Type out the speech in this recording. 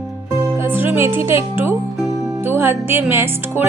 কাসুরি মেথিটা একটু দু হাত দিয়ে ম্যাশড করে।